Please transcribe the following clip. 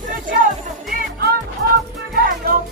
To Joseph did unhook the Daniel.